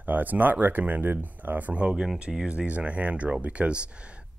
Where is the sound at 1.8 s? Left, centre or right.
Centre.